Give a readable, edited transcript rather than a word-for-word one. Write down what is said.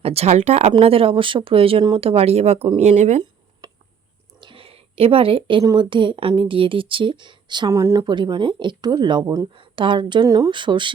আর ঝালটা আপনাদের অবশ্য প্রয়োজন মতো বাড়িয়ে বা কমিয়ে নেবেন। এবারে এর মধ্যে আমি দিয়ে দিচ্ছি সামান্য পরিমাণে একটু লবণ। তার জন্য সর্ষে।